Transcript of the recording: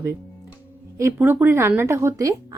এই পুরোপুরি রান্নাটা হতে